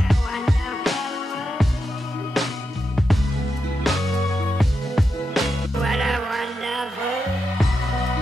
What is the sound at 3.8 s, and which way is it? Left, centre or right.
Music, centre.